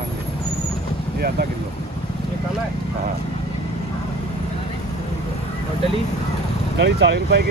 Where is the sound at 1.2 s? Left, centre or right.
Right.